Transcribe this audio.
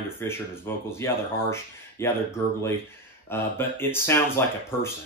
Fisher and his vocals. Yeah, they're harsh. Yeah, they're gurgly. But it sounds like a person.